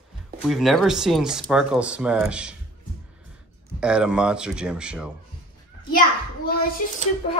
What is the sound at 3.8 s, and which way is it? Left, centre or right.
Speech, centre.